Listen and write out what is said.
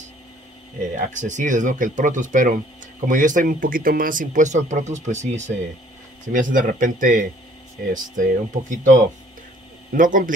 accesibles, ¿no? Que el Pro Tools, pero como yo estoy un poquito más impuesto al Pro Tools, pues sí, se me hace de repente un poquito, no complicado.